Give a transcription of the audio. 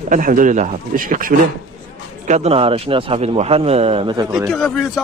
Lḥemdulillah Ḥafiḍ. I cek aqc mliḥ? Kad nhar, cni a Ḥafiḍ muḥal ma tafeḍ.